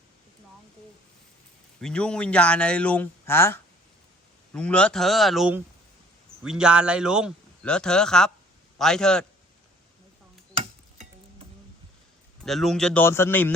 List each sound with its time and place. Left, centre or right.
1.8 s a man's voice: centre
10.6 s tick-tock: right
12.4 s a man's voice: centre